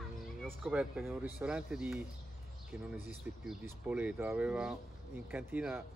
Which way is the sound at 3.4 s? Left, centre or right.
Centre.